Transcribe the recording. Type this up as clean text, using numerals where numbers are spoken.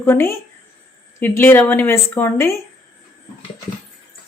కొని ఇడ్లీ రవ్వని వేసుకోండి.